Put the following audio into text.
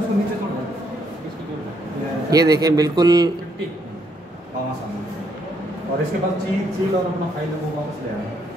ये देखें बिल्कुल और इसके बाद चील और अपना फाइल वो वापस ले आए।